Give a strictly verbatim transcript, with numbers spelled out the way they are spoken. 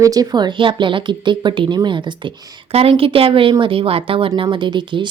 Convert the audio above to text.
सेवेचे फळ हे आपल्याला कित्येक पटीने मिळत असते, कारण की त्या वेळेमध्ये वातावरणामध्ये देखील.